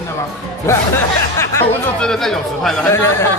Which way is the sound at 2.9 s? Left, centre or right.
Left.